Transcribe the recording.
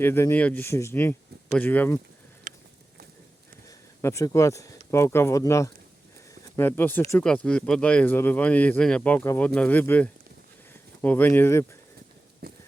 Jedynie o 10 dni podziwiam. Na przykład pałka wodna. Najprostszy przykład, który podaję, zdobywanie jedzenia, pałka wodna, ryby, łowienie ryb.